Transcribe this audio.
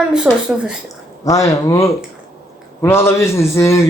Bir soslu fıstık. Aynen bunu alabilirsiniz istediğiniz.